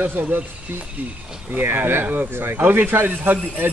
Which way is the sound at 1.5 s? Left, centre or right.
Right.